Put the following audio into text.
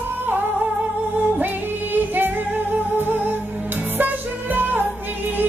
All we do, first you love me.